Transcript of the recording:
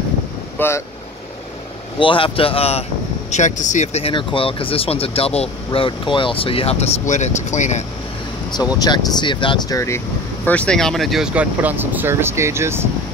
But we'll have to check to see if the inner coil, because this one's a double road coil, so you have to split it to clean it. So we'll check to see if that's dirty. First thing I'm gonna do is go ahead and put on some service gauges.